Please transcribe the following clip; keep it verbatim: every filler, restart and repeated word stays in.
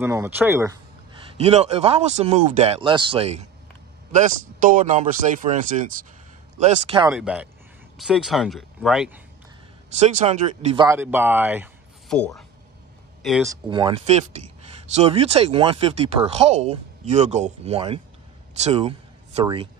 On a trailer, you know, if I was to move that, let's say, let's throw a number, say for instance, let's count it back, six hundred, right? six hundred divided by four is one fifty. So if you take one fifty per hole, you'll go one, two, three,